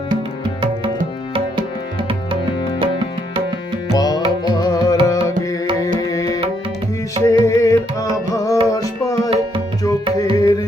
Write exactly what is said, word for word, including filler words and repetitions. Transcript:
পাবার আগে কিসের আভাস পায় চোখের।